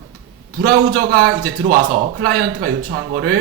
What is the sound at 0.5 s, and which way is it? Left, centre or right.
A man's voice, right.